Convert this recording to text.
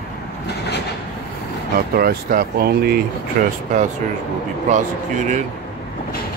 Authorized staff only. Trespassers will be prosecuted.